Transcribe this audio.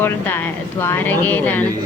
ദ്വാരകയിലാണ്.